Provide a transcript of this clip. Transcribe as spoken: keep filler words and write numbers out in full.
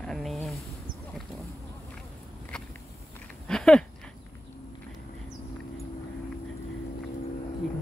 อันนี้ กิน